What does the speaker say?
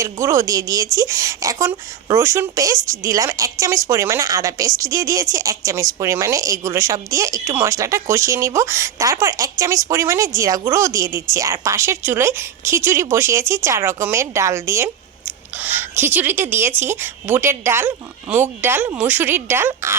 গুঁড়ো দিয়ে দিয়েছি। এখন রসুন পেস্ট দিলাম 1 চামচ পরিমাণে, আদা পেস্ট দিয়ে দিয়েছি 1 চামচ পরিমাণে। এগুলো সব দিয়ে একটু মশলাটা কষিয়ে নিব। তারপর 1 চামচ পরিমাণে জিরা গুঁড়োও দিয়ে দিচ্ছি। আর পাশের চুলোয় খিচুড়ি বসিয়েছি 4 রকমের ডাল দিয়ে। খিচুড়িতে দিয়েছি বুটের ডাল, মুগ ডাল, মুসুরির ডাল।